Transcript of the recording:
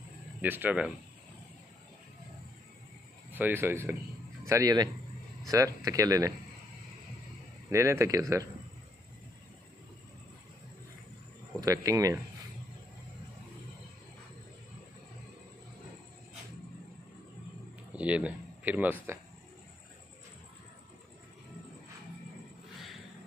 Disturb है हम। Sorry sorry sorry sir, ये लें सर, तकिया ले लें, ले लें तकिया सर, वो तो एक्टिंग में है। ये लें, फिर मस्त है।